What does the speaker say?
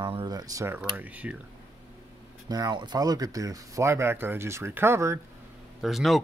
That set right here. Now, if I look at the flyback that I just recovered, there's no